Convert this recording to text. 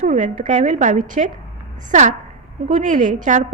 सोडूया. तर काय होईल? 22/7 गुणिले 4.